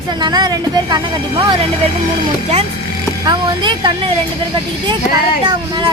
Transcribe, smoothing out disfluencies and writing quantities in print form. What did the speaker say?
என்னன்னா ரெண்டு பேர் கண்ணை கட்டிப்போம். ரெண்டு பேருக்கும் மூணு மூணு சான்ஸ். அவங்க வந்து கண்ணை ரெண்டு பேரும் கட்டிக்கிட்டு கரெக்டாக அவங்க மேலே.